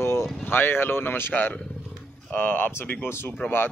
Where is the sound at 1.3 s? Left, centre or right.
Left.